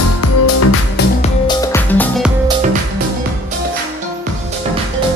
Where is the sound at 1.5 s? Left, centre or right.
Centre.